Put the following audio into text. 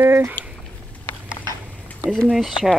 Here is a moose trap.